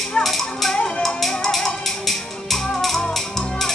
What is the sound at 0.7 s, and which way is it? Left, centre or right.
Music, left.